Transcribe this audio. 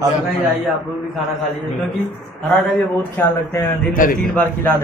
आप कहीं जाइए, आप लोग भी खाना खा लीजिए, क्योंकि राजा भी बहुत ख्याल रखते हैं, दिन में 3 बार खिला।